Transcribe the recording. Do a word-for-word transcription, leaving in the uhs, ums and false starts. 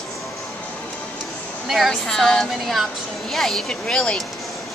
There are so many options. Yeah, you could really.